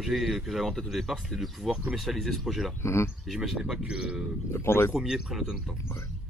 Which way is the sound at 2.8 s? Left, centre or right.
Left.